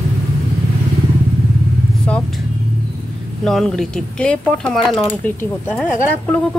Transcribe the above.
Soft non gritty clay pot हमारा non gritty होता है। अगर आप लोगों को